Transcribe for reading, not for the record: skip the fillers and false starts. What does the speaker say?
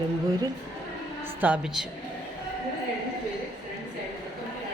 നിലമ്പൂരിൽ സ്ഥാപിച്ചു.